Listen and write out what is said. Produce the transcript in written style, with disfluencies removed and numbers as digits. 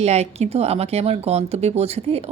Like কিন্তু আমাকে আমার গন্তব্যে পৌঁছাতে।